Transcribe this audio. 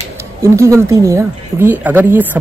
इनकी गलती नहीं है ना, क्योंकि अगर ये सब।